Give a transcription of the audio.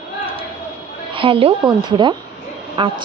Hello বন্ধুরা, আজ।